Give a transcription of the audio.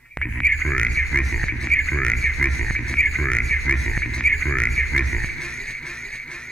To the strange rhythm, to the strange rhythm, to the strange rhythm, to the strange rhythm.